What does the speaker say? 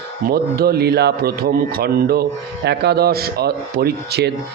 মধ্যলীলা প্রথম খণ্ড, একাদশ পরিচ্ছেদ।